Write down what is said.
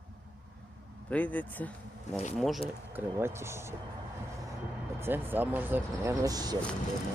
Прийдеться, може, вкривати ще. Оце заморозок, мабуть, ще буде.